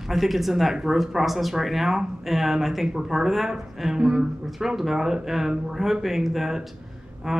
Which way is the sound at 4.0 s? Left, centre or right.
Centre.